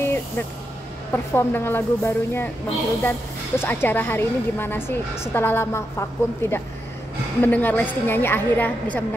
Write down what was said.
Perform dengan lagu barunya Bang Fildan. Terus acara hari ini gimana sih setelah lama vakum tidak mendengar Lesti nyanyi, akhirnya bisa mendengar.